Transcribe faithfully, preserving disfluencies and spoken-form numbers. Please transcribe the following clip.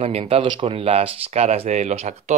Ambientados con las caras de los actores.